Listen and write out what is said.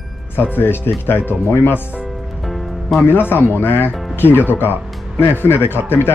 撮影していきたいと思います。まあ皆さんもね、金魚とかね、船で買ってみたい。